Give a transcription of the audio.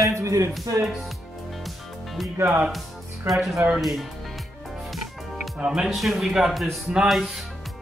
We didn't fix. We got scratches I already mentioned. We got this nice